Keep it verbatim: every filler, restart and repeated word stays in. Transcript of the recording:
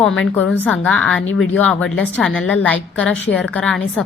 Comment करून सांगा आणि व्हिडिओ आवडल्यास चॅनलला लाईक करा, शेअर करा आणि.